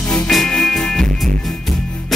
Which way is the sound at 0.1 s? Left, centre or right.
Centre.